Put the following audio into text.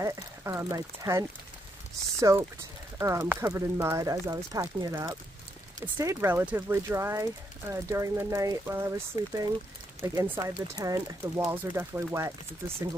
My tent soaked, covered in mud as I was packing it up. It stayed relatively dry during the night while I was sleeping, like inside the tent. The walls are definitely wet because it's a single